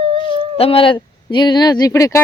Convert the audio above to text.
તમારે જીરીના જીપડી.